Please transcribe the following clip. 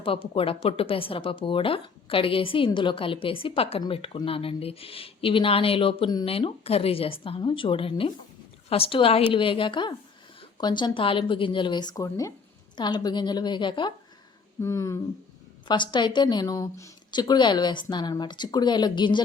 పప్పు కూడా, పొట్టు పెసరపప్పు కూడా కడిగేసి ఇందులో కలిపేసి పక్కన పెట్టుకున్నానండి. ఇవి నానేలోపు నేను కర్రీ చేస్తాను చూడండి. ఫస్ట్ ఆయిల్ వేగాక కొంచెం తాలింపు గింజలు వేసుకోండి. తాలింపు గింజలు వేగాక ఫస్ట్ అయితే నేను చిక్కుడుకాయలు వేస్తున్నాను అనమాట. చిక్కుడుకాయలో గింజలు.